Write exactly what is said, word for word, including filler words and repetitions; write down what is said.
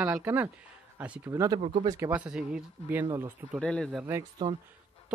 Al canal. Así que pues, no te preocupes que vas a seguir viendo los tutoriales de Redstone.